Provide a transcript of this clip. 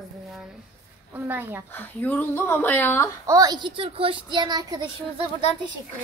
Yani. Onu ben yaptım. Yoruldum ama ya. O iki tur koş diyen arkadaşımıza buradan teşekkür.